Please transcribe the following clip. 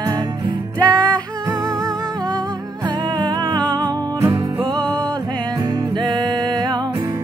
Down, I'm falling down.